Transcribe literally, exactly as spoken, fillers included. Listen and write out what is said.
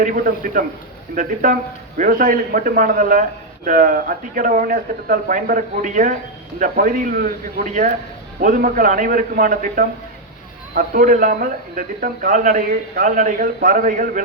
செறிவூட்டும் திட்டம். இந்த திட்டம் விவசாயிகளுக்கு மட்டுமானதல்ல. இந்த அத்திக்கடவு அவிநாசி திட்டத்தால் பயன்பெறக்கூடிய இந்த பகுதியில் இருக்கக்கூடிய பொதுமக்கள் அனைவருக்குமான திட்டம். அத்தோடு இல்லாமல் இந்த திட்டம் கால்நடை கால்நடைகள், பறவைகள்.